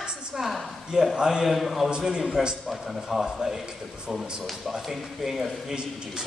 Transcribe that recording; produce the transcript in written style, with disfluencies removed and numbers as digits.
As well. Yeah, I was really impressed by kind of how athletic the performance was, but I think being a music producer,